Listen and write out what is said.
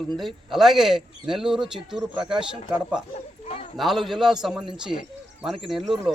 ఉంది. అలాగే నెల్లూరు, చిత్తూరు, ప్రకాశం, కడప 4 జిల్లాలకు సంబంధించి మనకి నెల్లూరులో.